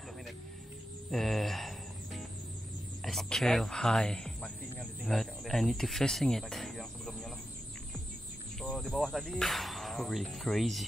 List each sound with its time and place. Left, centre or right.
1.1 s whip: centre
3.0 s speech: centre
5.0 s speech: centre
5.4 s a sound: centre
8.7 s whip: centre